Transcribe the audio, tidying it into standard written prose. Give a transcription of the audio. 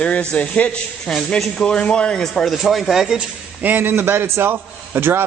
There is a hitch, transmission cooler, and wiring as part of the towing package, and in the bed itself, a drop.